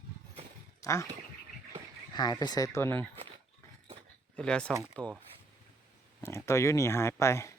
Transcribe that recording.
อ่ะ หายไปใส่ตัวหนึ่ง เหลือสองตัว ตัวอยู่นี่หายไป